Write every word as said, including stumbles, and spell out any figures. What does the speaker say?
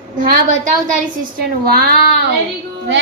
હા, બતાવ તારી sister. Wow. Very good.